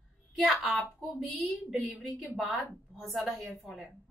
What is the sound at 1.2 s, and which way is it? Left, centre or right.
A woman's voice, centre.